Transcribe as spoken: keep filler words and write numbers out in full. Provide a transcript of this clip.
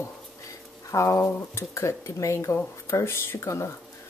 How to cut the mango. First, you're gonna